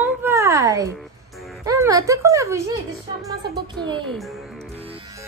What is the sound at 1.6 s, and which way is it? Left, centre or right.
Speech, centre.